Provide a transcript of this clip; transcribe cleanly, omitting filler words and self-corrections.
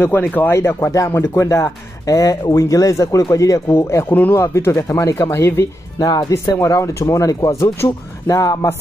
Imekuwa ni kawaida kwa Diamond kwenda Uingereza kule kwa ajili ya kununua vitu vya thamani kama hivi, na this time around tumeona ni kwa Zuchu na.